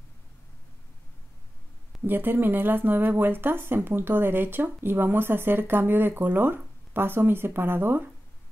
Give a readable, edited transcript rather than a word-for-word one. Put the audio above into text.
Ya terminé las 9 vueltas en punto derecho y vamos a hacer cambio de color. Paso mi separador.